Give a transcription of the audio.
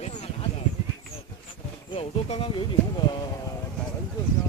对，我说刚刚有一顶那个宝蓝色。